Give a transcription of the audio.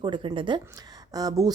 കൊടുക്കേണ്ടത്.